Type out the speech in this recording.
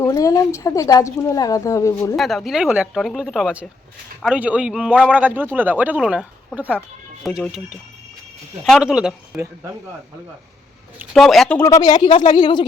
চলে এলাম ছাদে, গাছগুলো লাগাতে হবে বলে। হ্যাঁ দাও, দিলেই হলো একটা, অনেকগুলো তো টব আছে। আর ওই যে ওই মরা মরা গাছগুলো তুলে দাও, ওইটা তুলো না, ওটা থাক। ওই যে ওইটা ওইটা, হ্যাঁ ওটা তুলে দাও। টব এতগুলো টবে একই গাছ লাগিয়ে রেখেছো।